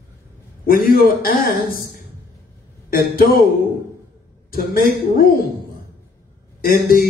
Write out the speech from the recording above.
When you are asked and told to make room in the